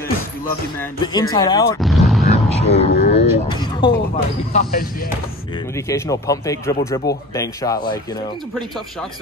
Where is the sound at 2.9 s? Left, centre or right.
Left.